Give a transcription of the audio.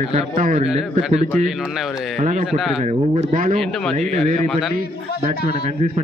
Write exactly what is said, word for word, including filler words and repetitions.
கரெக்டாக ஒரு லென்த் பிடிச்சி ஒரு அழகா போட்டிருக்காரு. ஒவ்வொரு பாலும் லைனை வேரி பண்ணி பேட்ஸ்மேனை கன்ஃபியூஸ்.